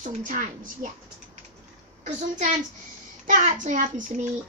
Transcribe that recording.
Sometimes, yet. Because sometimes that actually happens to me.